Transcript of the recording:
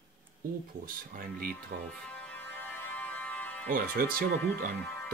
Opus ein Lied drauf. Oh, das hört sich aber gut an.